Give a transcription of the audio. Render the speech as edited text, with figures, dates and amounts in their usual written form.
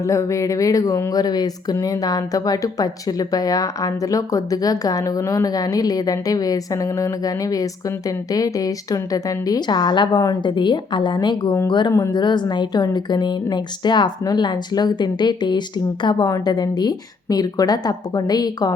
వేడి వేడి గోంగూర వేసుకుని దాంతోపాటు పచ్చి ఉల్లిపాయ, అందులో కొద్దిగా గానుగ నూనె కానీ లేదంటే వేరుశనగ నూనె కానీ వేసుకుని తింటే టేస్ట్ ఉంటుందండి, చాలా బాగుంటుంది. అలానే గోంగూర ముందు రోజు నైట్ వండుకొని next day afternoon లంచ్లోకి తింటే టేస్ట్ ఇంకా బాగుంటుందండి. మీరు కూడా తప్పకుండా ఈ